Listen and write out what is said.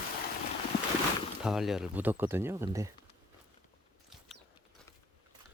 다알리아를 묻었거든요. 근데.